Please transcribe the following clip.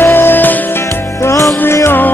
From the